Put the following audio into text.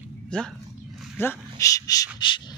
जा जा, श, श, श।